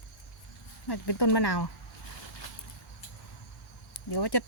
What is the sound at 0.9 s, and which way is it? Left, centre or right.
Speech, left.